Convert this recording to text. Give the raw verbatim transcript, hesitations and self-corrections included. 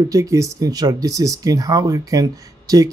To take a screenshot this screen, how you can take.